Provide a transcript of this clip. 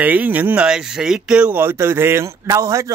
Những nghệ sĩ kêu gọi từ thiện đâu hết.